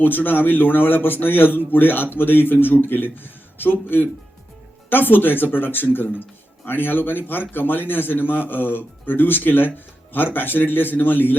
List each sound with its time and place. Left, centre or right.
0.0 s a man's voice: left